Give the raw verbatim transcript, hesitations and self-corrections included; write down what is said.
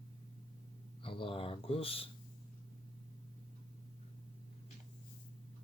Лагус.